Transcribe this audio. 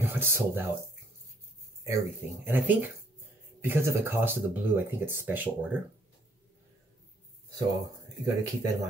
Much sold out. Everything. And I think because of the cost of the blue, I think it's special order. So you got to keep that in mind.